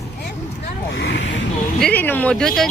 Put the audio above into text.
દીદીનું મોઢું તો.